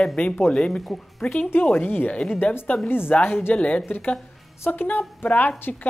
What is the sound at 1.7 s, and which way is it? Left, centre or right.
Speech, left.